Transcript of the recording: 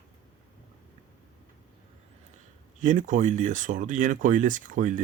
Yeni coil diye sordu. Yeni coil, eski coil diye.